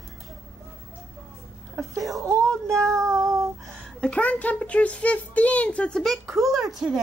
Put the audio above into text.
I feel old now. The current temperature is 15, so it's a bit cooler today.